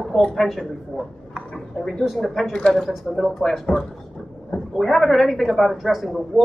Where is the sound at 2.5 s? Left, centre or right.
Centre.